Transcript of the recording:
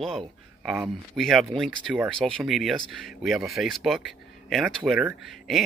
Below. We have links to our social medias. We have a Facebook and a Twitter,